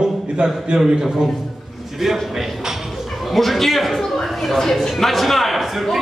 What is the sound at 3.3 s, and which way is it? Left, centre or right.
A man's voice, centre.